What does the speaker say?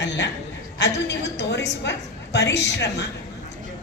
ಅಲ್ಲ, ಅದು ನೀವು ತೋರಿಸುವ ಪರಿಶ್ರಮ.